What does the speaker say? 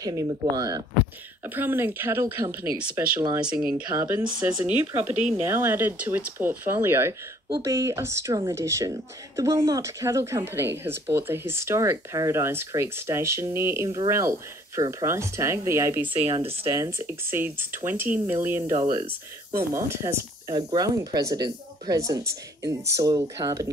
Kemi Maguire. A prominent cattle company specialising in carbon says a new property now added to its portfolio will be a strong addition. The Wilmot Cattle Company has bought the historic Paradise Creek Station near Inverell for a price tag the ABC understands exceeds $20 million. Wilmot has a growing presence in soil carbon.